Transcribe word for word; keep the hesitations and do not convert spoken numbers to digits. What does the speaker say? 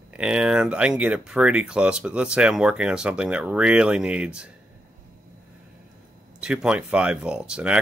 And I can get it pretty close, but let's say I'm working on something that really needs two point five volts. And